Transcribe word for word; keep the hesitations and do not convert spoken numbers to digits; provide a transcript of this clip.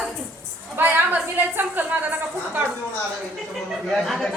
बाई अमर मी लय चमकल माझा नका फोटो काढू. या ठिकाणी.